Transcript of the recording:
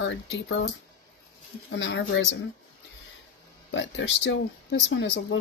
Or a deeper amount of resin. But they're still, this one is a little